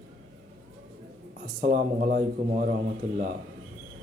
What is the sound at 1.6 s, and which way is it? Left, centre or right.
A man's voice, right.